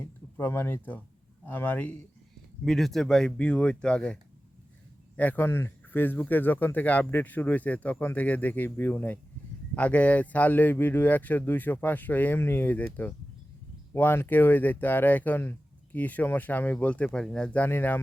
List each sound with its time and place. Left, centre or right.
0.3 s speech: left
2.6 s speech: centre
5.1 s speech: left
5.5 s speech: left
13.9 s speech: left; by 17.6 s centre
17.6 s speech: left